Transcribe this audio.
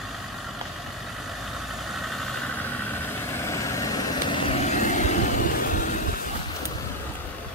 (no speech)